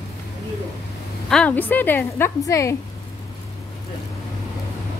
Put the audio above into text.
Ah, vi ser det. Rakse.